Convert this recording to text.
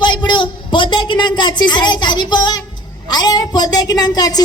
ఇప్పుడు. పొద్దెక్కినాక వచ్చి. అరే చదివిపోవా. అరే పొద్దెక్కినాక వచ్చి.